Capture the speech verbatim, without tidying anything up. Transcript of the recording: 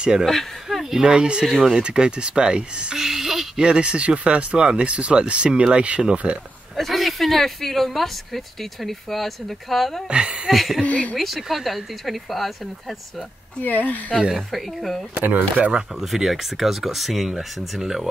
Sienna? You know, you said you wanted to go to space. Yeah, this is your first one. This is like the simulation of it. I don't even know if Elon Musk would do twenty-four hours in the car though. we, we should come down and do twenty-four hours in a Tesla. Yeah. Yeah. That'd be pretty cool. Anyway, we better wrap up the video because the girls have got singing lessons in a little while.